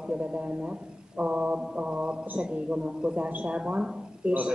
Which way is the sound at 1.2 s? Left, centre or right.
Right.